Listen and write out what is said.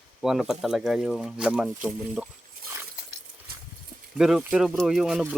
Kung ano pa talaga yung laman itong bundok. Pero bro, yung ano bro,